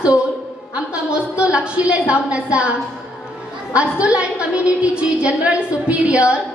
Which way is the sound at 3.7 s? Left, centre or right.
Centre.